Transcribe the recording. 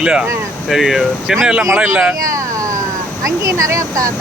இல்லையா? சரி, சென்னையெல்லாம் மழை இல்லை? அங்கேயும் நிறையா.